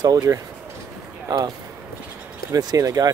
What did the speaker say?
Soldier. I've been seeing a guy.